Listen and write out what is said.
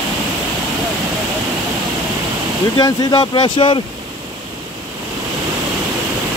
You can see the pressure.